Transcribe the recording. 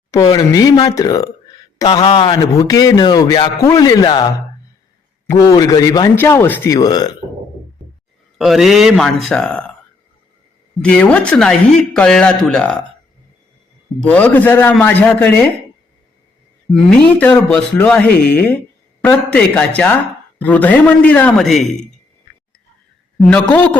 पण मी मात्र तहान भुकेनं व्याकुळलेला गोरगरिबांच्या वस्तीवर. अरे माणसा, देवच नाही कळला तुला. बघ जरा माझ्याकडे, मी तर बसलो आहे प्रत्येकाच्या हृदय मंदिरामध्ये. नको.